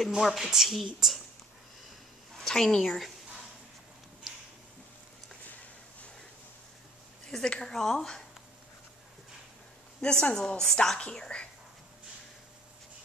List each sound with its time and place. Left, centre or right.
0.1 s speech: centre
2.4 s a woman's voice: centre
4.2 s a sound: centre
7.2 s a woman's voice: centre
10.0 s a woman's voice: centre
11.0 s a woman's voice: left